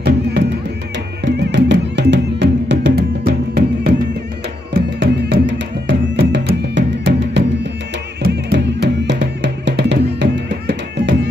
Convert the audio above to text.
(no speech)